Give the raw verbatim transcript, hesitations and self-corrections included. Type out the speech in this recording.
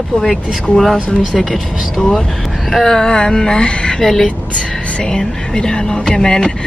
På väg till skolan som ni säkert förstår. Um, väldigt sen vid det här laget, men.